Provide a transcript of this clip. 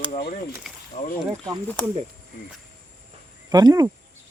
കമ്പിക്കുണ്ട്. പറഞ്ഞോളൂ.